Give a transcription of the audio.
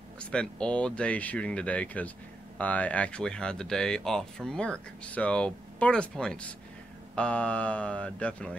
Spent all day shooting today because I actually had the day off from work. So, bonus points. Definitely.